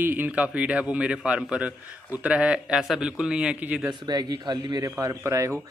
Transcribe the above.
इनका फीड है वो मेरे फार्म पर उतरा है। ऐसा बिल्कुल नहीं है कि ये 10 बैग ही खाली मेरे फार्म पर आए हो।